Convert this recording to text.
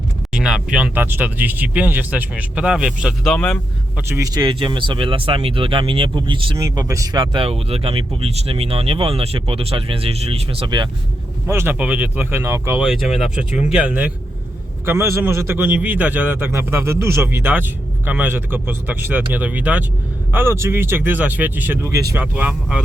Godzina 5:45, jesteśmy już prawie przed domem. Oczywiście jedziemy sobie lasami, drogami niepublicznymi, bo bez świateł drogami publicznymi no nie wolno się poruszać, więc jeździliśmy sobie, można powiedzieć, trochę naokoło, jedziemy na przeciwmgielnych. W kamerze może tego nie widać, ale tak naprawdę dużo widać. W kamerze tylko po prostu tak średnio to widać. Ale oczywiście, gdy zaświeci się długie światła, a